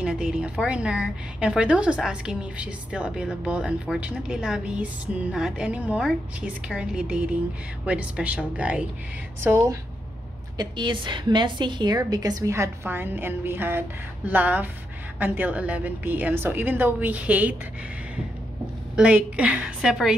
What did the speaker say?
Dating a foreigner. And for those who's asking me if she's still available, unfortunately, Lavi's not anymore. She's currently dating with a special guy. So it is messy here because we had fun and we had laugh until 11 p.m. So even though we hate like separating.